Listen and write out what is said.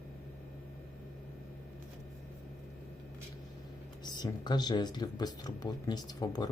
Сімка жезлів, безтурботність в